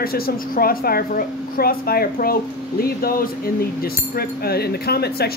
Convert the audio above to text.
Systems, Crossfire Pro. Leave those in the comment section.